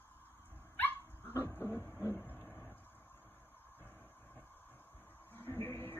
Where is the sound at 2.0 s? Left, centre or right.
Left.